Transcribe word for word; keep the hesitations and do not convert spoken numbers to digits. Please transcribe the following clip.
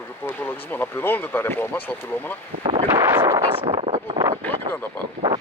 προϋπολογισμό, να πληρώνονται τα ρεπό μας, τα οφειλόμενα, γιατί εμείς θα τα χάσουμε. Δεν μπορούμε, δεν πρόκειται να τα πάρουμε.